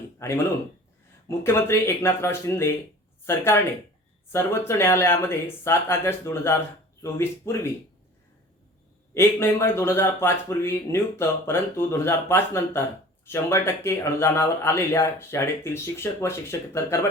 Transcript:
आणि म्हणून मुख्यमंत्री एकनाथराव शिंदे सरकारने सर्वोच्च न्यायालयामध्ये 7 ऑगस्ट 2024 पूर्वी, 1 नोव्हेंबर 2005 पूर्वी नियुक्त परंतु 2005 नंतर 100% अनुदानावर आलेल्या शाळेतील शिक्षक व शिक्षकेतर कर्मचारी.